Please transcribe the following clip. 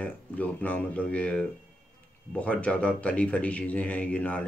जो अपना मतलब ये बहुत ज़्यादा तली फली चीज़ें हैं ये ना लें।